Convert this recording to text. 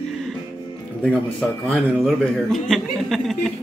I think I'm gonna start crying in a little bit here.